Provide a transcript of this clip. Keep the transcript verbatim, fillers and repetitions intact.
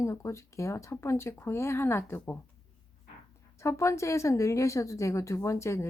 꽂을게요. 첫 번째 코에 하나 뜨고, 첫 번째에서 늘리셔도 되고 두 번째.